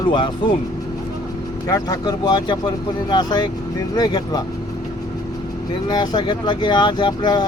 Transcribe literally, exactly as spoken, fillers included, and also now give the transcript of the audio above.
चालू असून त्या ठाकरबुवाच्या परंपरेने असा एक निर्णय घेतला निर्णय असा घेतला की आज आपल्या.